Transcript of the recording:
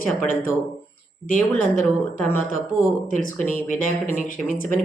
చెప్పడంతో దేవుళ్ళందరూ తమ తప్పు తెలుసుకుని వినాయకుడిని క్షమించమని.